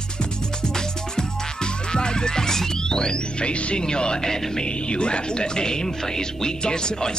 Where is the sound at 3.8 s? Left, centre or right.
Left.